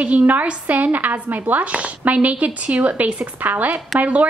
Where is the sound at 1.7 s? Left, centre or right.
Right.